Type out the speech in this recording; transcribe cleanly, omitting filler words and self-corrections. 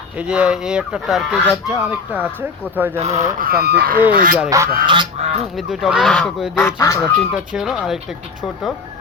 এই যে এই একটা টার্কির বাচ্চা, আরেকটা আছে কোথায় জানি সামথিং, এই যে আরেকটা। এই দুইটা অবমুক্ত করে দিয়েছি। ওরা তিনটা ছিল, আরেকটা একটু ছোট।